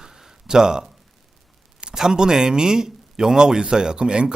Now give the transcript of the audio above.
자, 3분의 m이 0하고 1 사이야. 그럼 m.